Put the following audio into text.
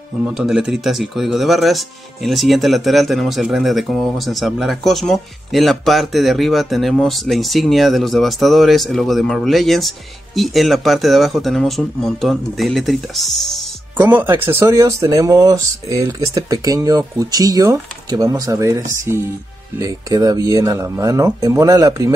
Un montón de letritas y el código de barras. En el siguiente lateral tenemos el render de cómo vamos a ensamblar a Cosmo. En la parte de arriba tenemos la insignia de los Devastadores, el logo de Marvel Legends. Y en la parte de abajo tenemos un montón de letritas. Como accesorios tenemos este pequeño cuchillo que vamos a ver si le queda bien a la mano. Embona la primera.